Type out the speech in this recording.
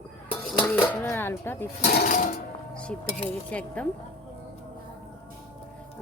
আমার এঁচোড় আর আলুটা দেখুন সিদ্ধ হয়ে গেছে একদম।